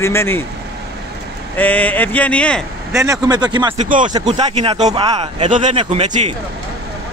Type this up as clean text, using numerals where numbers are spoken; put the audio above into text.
Περιμένει. Ευγένιε, δεν έχουμε δοκιμαστικό σε κουτάκι να το... Α, εδώ δεν έχουμε, έτσι.